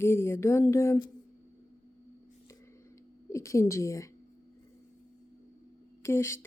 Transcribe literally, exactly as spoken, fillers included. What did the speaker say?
Geriye döndüm. İkinciye geçtim.